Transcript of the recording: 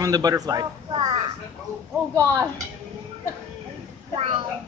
On the butterfly. Oh God.